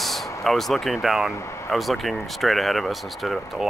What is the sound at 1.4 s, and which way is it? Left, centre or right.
Speech, left.